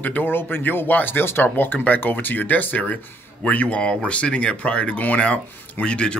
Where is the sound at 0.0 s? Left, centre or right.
Left.